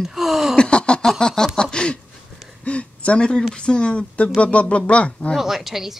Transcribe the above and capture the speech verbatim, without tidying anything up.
seventy-three percent blah blah blah blah. I don't like Chinese.